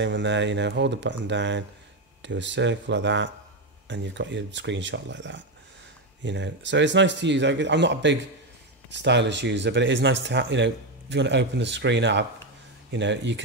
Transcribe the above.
Same one there, you know, hold the button down, do a circle like that, and you've got your screenshot like that, you know. So it's nice to use. I'm not a big stylus user, but it is nice to have, you know, if you want to open the screen up, you know, you